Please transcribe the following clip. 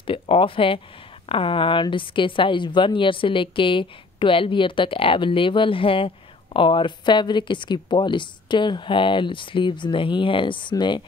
पे ऑफ है। एंड इसके साइज़ 1 ईयर से लेके 12 ईयर तक अवेलेबल है। और फैब्रिक इसकी पॉलिस्टर है, स्लीव्स नहीं है इसमें।